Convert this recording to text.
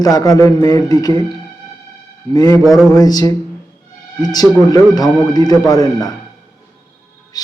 তাকালেন মেয়ের দিকে। মেয়ে বড় হয়েছে, ইচ্ছে করলেও ধমক দিতে পারেন না।